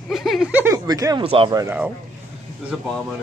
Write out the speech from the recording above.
The camera's off right now. There's a bomb on.